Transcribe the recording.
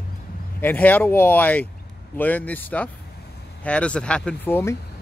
And how do I learn this stuff? How does it happen for me?